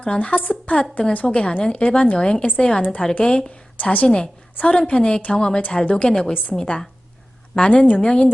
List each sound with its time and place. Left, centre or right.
0.0 s a woman's voice: left
1.3 s a woman's voice: centre
6.3 s a woman's voice: left
6.6 s a woman's voice: centre